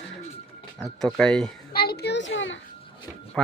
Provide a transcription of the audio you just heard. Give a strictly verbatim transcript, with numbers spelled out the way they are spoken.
આ તો કઈ પાણી પીવું છે મામા?